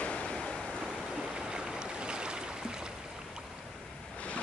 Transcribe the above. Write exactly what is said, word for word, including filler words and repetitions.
(no speech)